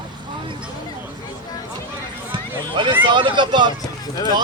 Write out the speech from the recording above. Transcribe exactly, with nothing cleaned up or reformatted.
Ali sağını kapat. Evet.